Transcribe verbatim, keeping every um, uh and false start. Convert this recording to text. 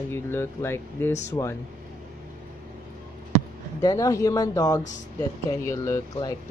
You look like this one. Then a human dogs that can you look like.